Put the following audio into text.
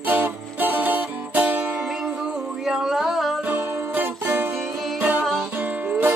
Minggu yang lalu si dia.